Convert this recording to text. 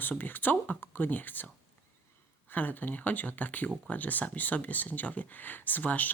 Sobie chcą, a kogo nie chcą. Ale to nie chodzi o taki układ, że sami sobie sędziowie, zwłaszcza